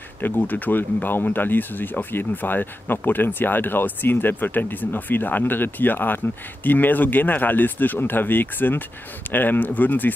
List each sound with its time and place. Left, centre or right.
0.2 s speech: left